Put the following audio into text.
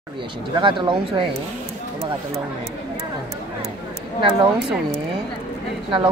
Reaction ဒီဘက်ကတစ်လုံးဆွဲရင်ဟိုဘက်ကတစ်လုံးပဲနှစ်လုံးဆိုရင်နှလုံး။